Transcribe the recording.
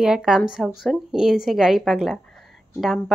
ইয়াৰ কাম চাওকচোন, ই হৈছে গাড়ী পাগলা ডাম্পাৰ।